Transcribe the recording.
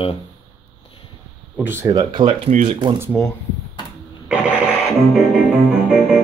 We'll just hear that collect music once more.